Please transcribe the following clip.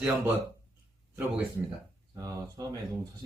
한번 들어보겠습니다. 자, 처음에 너무 자신.